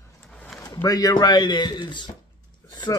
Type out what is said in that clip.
But you're right, it's so.